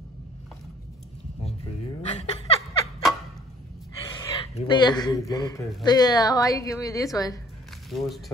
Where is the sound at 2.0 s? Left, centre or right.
Centre.